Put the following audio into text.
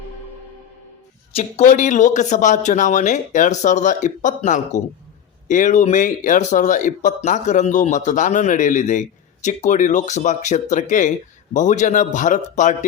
ಚಿಕ್ಕೋಡಿ ಲೋಕಸಭಾ ಚುನಾವಣೆ 2024, 7 ಮೇ 2024ರಂದು ಮತದಾನ ನಡೆಯಲಿದೆ. ಚಿಕ್ಕೋಡಿ ಲೋಕಸಭಾ ಕ್ಷೇತ್ರಕ್ಕೆ ಬಹುಜನ ಭಾರತ್ ಪಾರ್ಟಿ.